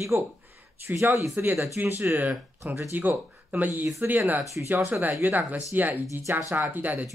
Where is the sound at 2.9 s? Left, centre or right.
Right.